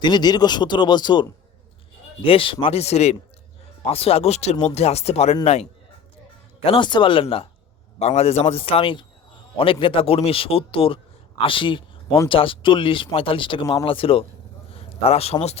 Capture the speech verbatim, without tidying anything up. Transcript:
তিনি দীর্ঘ সতেরো বছর দেশ মাটি ছেড়ে পাঁচই আগস্টের মধ্যে আসতে পারেন নাই। কেন আসতে পারলেন না? বাংলাদেশ জামায়াতে ইসলামীর অনেক নেতাকর্মী সত্তর, আশি, পঞ্চাশ, চল্লিশ, পঁয়তাল্লিশ টাকা মামলা ছিল, তারা সমস্ত।